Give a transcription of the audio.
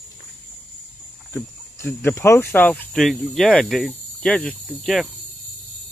The post office, yeah.